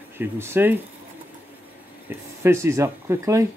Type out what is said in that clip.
As you can see, it fizzes up quickly.